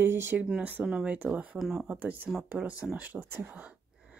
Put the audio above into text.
Ježíšek donesl nový telefon, no a teď jsem ho po roce našla, ty vole.